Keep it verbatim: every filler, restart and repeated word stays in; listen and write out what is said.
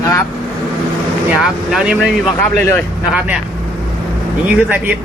นะครับ เนี่ยครับแล้วนี่มันไม่มีบังคับเลยเลยนะครับ เนี่ย อย่างนี้คือใส่ผิด